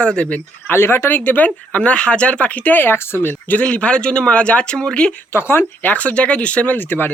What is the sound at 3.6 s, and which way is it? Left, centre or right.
Speech, centre.